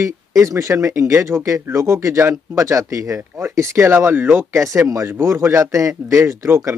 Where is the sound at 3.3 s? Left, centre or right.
Right.